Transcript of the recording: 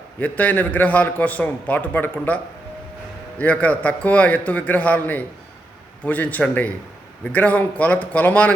ఎత్తైన విగ్రహాల కోసం పాటుపడకుండా ఈ యొక్క తక్కువ ఎత్తు విగ్రహాలని పూజించండి. విగ్రహం కొలమానం.